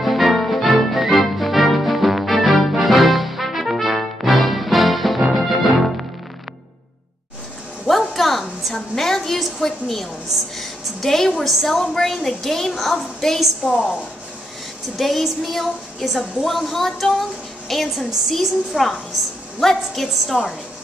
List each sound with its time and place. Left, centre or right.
0.0 s music: centre
8.1 s a sound: centre
11.0 s a woman's voice: centre
15.0 s a woman's voice: centre